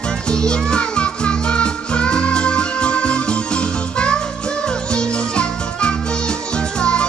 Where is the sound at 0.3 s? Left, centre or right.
Centre.